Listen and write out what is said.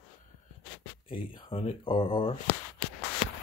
800 RR.